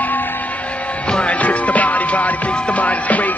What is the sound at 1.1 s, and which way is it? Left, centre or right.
Music, left.